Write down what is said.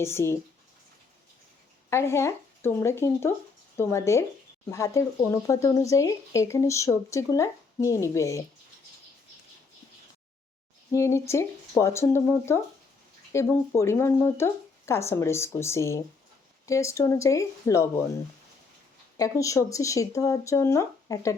নিয়েছি। আর হ্যাঁ, তোমরা কিন্তু তোমাদের ভাতের অনুপাত অনুযায়ী এখানে সবজিগুলো নিয়ে নিবে। নিয়ে নিচ্ছি পছন্দ মতো এবং পরিমাণ মতো কাঁচামরিচ কুচি, টেস্ট অনুযায়ী লবণ। এখন সবজি সিদ্ধ হওয়ার জন্য একটা